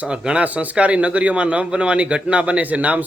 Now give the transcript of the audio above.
ઘણા સંસ્કારી નગરીઓમાં ન બનવાની ઘટના બને છે. નામ.